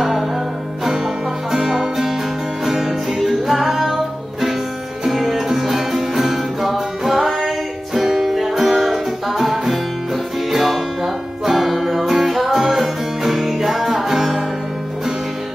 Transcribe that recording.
ที่แล้วไม่เสียใจ ก่อนไว้ทั้งน้ำตาก็ที่ยอมรับว่าเราเข้าไม่ได้